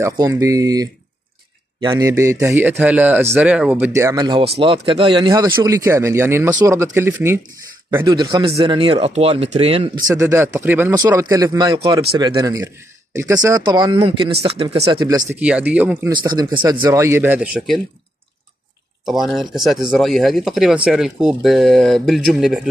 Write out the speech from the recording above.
أقوم يعني بتهيئتها للزرع، وبدي اعمل لها وصلات كذا، يعني هذا شغلي كامل. يعني الماسورة بدها تكلفني بحدود ال5 دنانير اطوال مترين بالسدادات تقريبا. الماسورة بتكلف ما يقارب 7 دنانير. الكاسات طبعا ممكن نستخدم كاسات بلاستيكيه عادية، وممكن نستخدم كاسات زراعية بهذا الشكل. طبعا الكاسات الزراعية هذه تقريبا سعر الكوب بالجملة بحدود.